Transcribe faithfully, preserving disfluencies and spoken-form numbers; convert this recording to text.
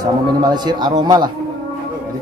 Meminimalisir aroma lah. Jadi.